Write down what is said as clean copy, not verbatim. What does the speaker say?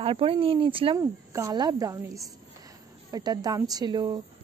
তারপরে নিয়ে নিয়েছিলাম গালা ব্রাউনিস, ওটার দাম ছিল।